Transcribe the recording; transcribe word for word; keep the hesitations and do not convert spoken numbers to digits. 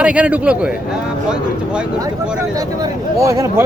এখানে ঢুকলো কই? ও, এখানে ভয়।